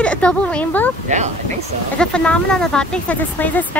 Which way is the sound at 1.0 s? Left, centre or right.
Right.